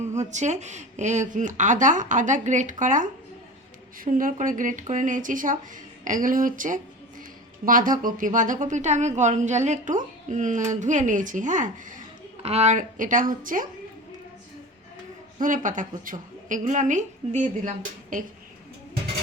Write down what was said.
হচ্ছে আদা আদা গ্রেট করা, সুন্দর করে গ্রেট করে নিয়েছি সব। এগুলো হচ্ছে বাঁধাকপি। বাঁধাকপিটা আমি গরম জলে একটু ধুয়ে নিয়েছি, হ্যাঁ। আর এটা হচ্ছে ধনে পাতা কুচো, এগুলো আমি দিয়ে দিলাম। এই।